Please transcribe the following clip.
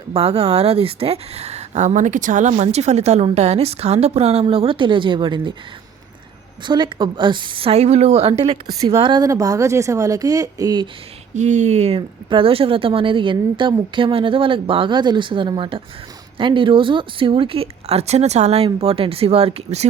బాగా ఆరాధిస్తే మనకి చాలా మంచి ఫలితాలు ఉంటాయని స్కాంద పురాణంలో కూడా తెలియజేయబడింది. సో లైక్ శైవులు అంటే లైక్ శివారాధన బాగా చేసే వాళ్ళకి ఈ ఈ ప్రదోష వ్రతం అనేది ఎంత ముఖ్యమైనదో వాళ్ళకి బాగా తెలుస్తుంది అనమాట. అండ్ ఈరోజు శివుడికి అర్చన చాలా ఇంపార్టెంట్. శివుడికి.